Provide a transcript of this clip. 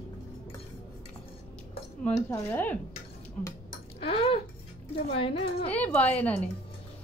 मसाला है। त्यो भएन। ए भएन नि।